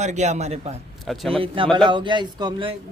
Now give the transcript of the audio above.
मर गया हमारे पास। अच्छा, ये इतना बड़ा हो गया, इसको हम लोग।